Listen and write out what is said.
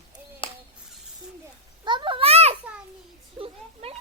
Evet. Şimdi Baba ver. Bir saniye içinde.